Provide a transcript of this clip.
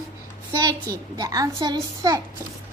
13. The answer is 13.